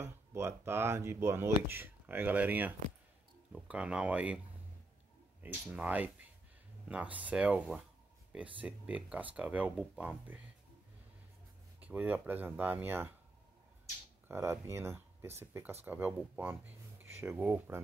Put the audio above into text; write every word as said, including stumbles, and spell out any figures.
Boa tarde, boa noite. Aí, galerinha do canal aí, Snipe na Selva, P C P Cascavel Bullpup. Aqui vou apresentar a minha carabina P C P Cascavel Bullpup, que chegou pra